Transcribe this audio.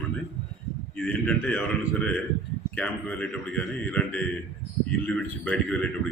ఇది ఏంటంటే ఎవరైనా సరే క్యాంప్కి వెళ్ళేటప్పుడు కానీ, ఇలాంటి ఇల్లు విడిచి బయటికి వెళ్ళేటప్పుడు.